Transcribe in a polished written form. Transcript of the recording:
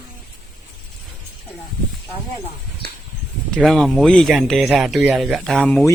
ဒီဘက်မှာမိုးရေကန်တဲထားတွေ့ရတယ်ဗျ။ဒါမိုး